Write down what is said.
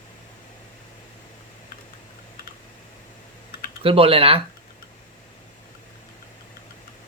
ขึ้นบนเลยนะ